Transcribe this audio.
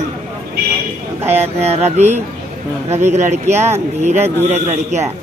क्या कहते हैं रवि, रवि की लड़कियाँ, धीरज, धीरज की लड़कियाँ।